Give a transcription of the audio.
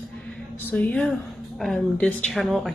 So yeah, this channel, I